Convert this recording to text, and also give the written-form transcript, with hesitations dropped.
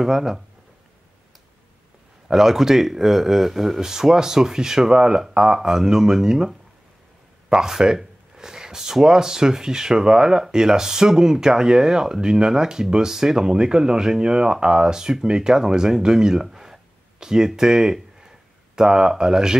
Cheval. Alors écoutez, soit Sophie Cheval a un homonyme, parfait, soit Sophie Cheval est la seconde carrière d'une nana qui bossait dans mon école d'ingénieur à Supméca dans les années 2000, qui était à la